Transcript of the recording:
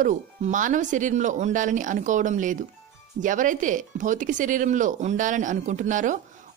మానవ శరీరంలో ఉండాలని అనుకోవడం లేదు. ఎవరైతే భౌతిక శరీరంలో ఉండాలని అనుకుంటున్నారో